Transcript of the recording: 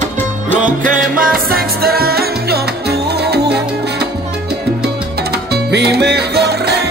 Lo que más extraño tú, mi mejor.